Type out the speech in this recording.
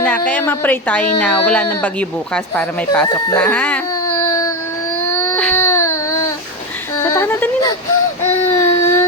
Na, kaya ma-pray tayo na wala nang bagyo bukas para may pasok na, ha? Sa na, dali na.